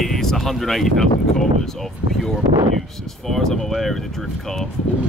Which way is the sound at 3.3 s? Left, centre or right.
Centre.